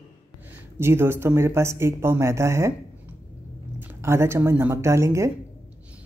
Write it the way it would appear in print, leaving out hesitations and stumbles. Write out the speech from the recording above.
जी दोस्तों, मेरे पास 1 पाव मैदा है, आधा चम्मच नमक डालेंगे।